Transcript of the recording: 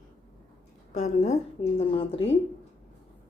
பாருங்கள், இந்த மாதிரி.